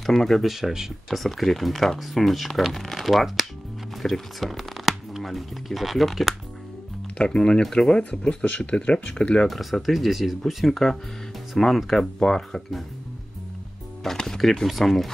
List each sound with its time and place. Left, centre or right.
0.0 s speech: centre
7.2 s speech: centre
9.5 s speech: centre
14.0 s speech: centre